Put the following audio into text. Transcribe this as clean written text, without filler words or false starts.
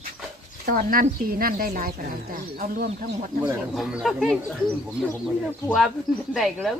ตอนนั้นปีนั้นได้หลายปานใดจ้ะเอารวมทั้งหมดทั้ง บ่ได้ของผมแล้วผมเนี่ยผมบ่ได้ ผัวได้ก็แล้ว